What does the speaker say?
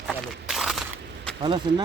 ভালো আছেন না?